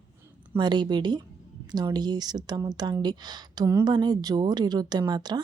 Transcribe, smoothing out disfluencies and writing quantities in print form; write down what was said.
ಮರಿಬೇಡಿ. ನೋಡಿ, ಸುತ್ತಮುತ್ತ ಅಂಗಡಿ ತುಂಬಾ ಜೋರಿರುತ್ತೆ ಮಾತ್ರ.